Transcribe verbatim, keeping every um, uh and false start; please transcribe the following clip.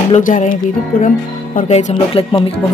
हम लोग जा रहे हैं वीवीपुरम और गाइस हम लोग लाइक मम्मी को बहुत।